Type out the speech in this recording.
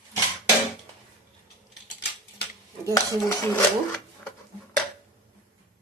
গ্যাসে বসিয়ে দেবো।